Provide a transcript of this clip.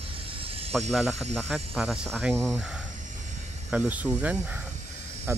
Paglalakad-lakad para sa aking kalusugan. At